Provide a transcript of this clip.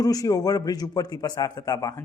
ઋષિ overbridge ઉપરથી પસાર થતા વાહન.